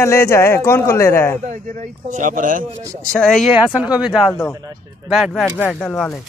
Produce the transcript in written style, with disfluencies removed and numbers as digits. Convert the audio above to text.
ले जाए, कौन कौन ले रहा है? शापर है। ये हसन को भी डाल दो। बैठ बैठ बैठ, डलवा ले।